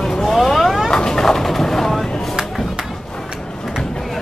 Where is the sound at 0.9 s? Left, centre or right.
Centre.